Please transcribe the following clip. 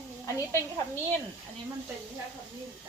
อันนี้เป็นขมิ้น อันนี้มันเป็นแค่ขมิ้น